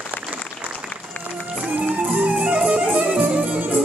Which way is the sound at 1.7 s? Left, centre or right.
Right.